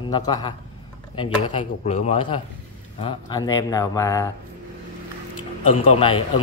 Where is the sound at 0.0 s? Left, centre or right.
Centre.